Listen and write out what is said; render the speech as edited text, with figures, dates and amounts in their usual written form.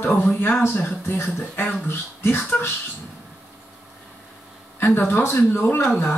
Over ja zeggen tegen de Eilders dichters. En dat was in Lolala.